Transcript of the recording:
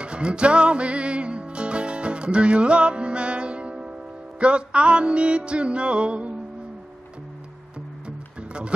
Tell me, do you love me? 'Cause I need to know.